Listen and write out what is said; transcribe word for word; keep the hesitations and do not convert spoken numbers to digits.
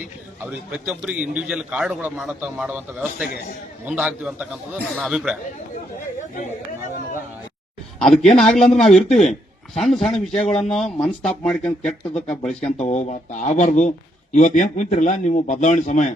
ಅವ್ರಿಗೆ ಪ್ರತಿಯೊಬ್ಬರಿಗೆ ಇಂಡಿವಿಜುವಲ್ ಕಾರ್ಡ್ಗಳು ಮಾಡತ್ತ ಮಾಡುವಂತ ವ್ಯವಸ್ಥೆಗೆ ಮುಂದೆ ಹಾಕ್ತೀವಿ ಅಂತಕ್ಕಂಥದ್ದು ನನ್ನ ಅಭಿಪ್ರಾಯ. ನಾವೇನದ ಅದಕ್ಕೇನ್ ಆಗ್ಲ ಅಂದ್ರೆ ನಾವ್ ಇರ್ತೀವಿ. ಸಣ್ಣ ಸಣ್ಣ ವಿಷಯಗಳನ್ನು ಮನಸ್ತಾಪ ಮಾಡ್ಕೊಂಡ್ ಕೆಟ್ಟದಕ್ಕ ಬಳಸ್ಕೊಂತ ಹೋಗ್ಬಾರ್ದು, ಆಗಬಾರ್ದು. ಇವತ್ತೇನ್ ಕುಂತಿರಲ್ಲ ನೀವು, ಬದಲಾವಣೆ ಸಮಯ.